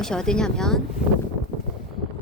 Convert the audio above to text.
곳이 어디냐면.